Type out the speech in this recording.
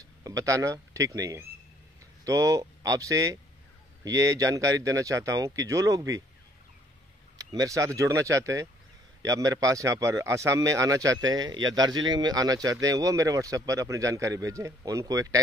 बताना ठीक नहीं है। तो आपसे ये जानकारी देना चाहता हूँ कि जो लोग भी मेरे साथ जुड़ना चाहते हैं या मेरे पास यहाँ पर आसाम में आना चाहते हैं या दार्जिलिंग में आना चाहते हैं, वो मेरे व्हाट्सएप पर अपनी जानकारी भेजें। उनको एक टाइम।